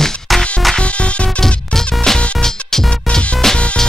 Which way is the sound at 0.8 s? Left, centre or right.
Left.